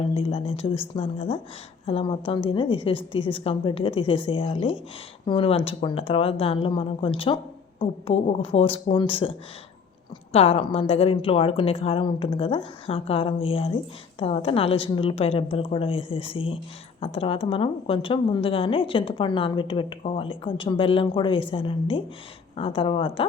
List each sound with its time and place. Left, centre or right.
0.0 s a woman's voice: left
10.3 s a woman's voice: left